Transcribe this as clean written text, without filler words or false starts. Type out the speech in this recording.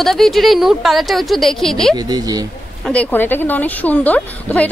হুদা বিউটির এই নুড প্যালেটটা একটু দেখিয়ে দিই। দেখুন এটা কিন্তু অনেক সুন্দর। তো ভাই, এটা